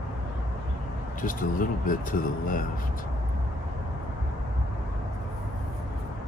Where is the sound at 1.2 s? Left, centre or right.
Left.